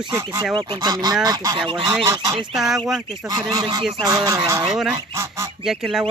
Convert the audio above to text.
Que sea agua contaminada, que sea aguas negras. Esta agua que está saliendo aquí es agua de la lavadora, ya que el agua